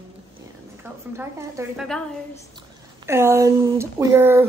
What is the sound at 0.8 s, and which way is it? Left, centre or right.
A woman's voice, centre.